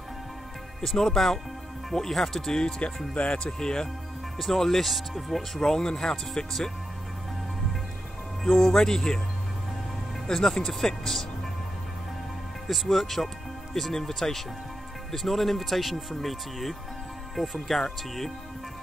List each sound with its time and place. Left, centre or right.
0.7 s speech: centre
4.4 s speech: centre
5.6 s speech: centre
8.5 s speech: centre
10.2 s speech: centre
12.6 s speech: centre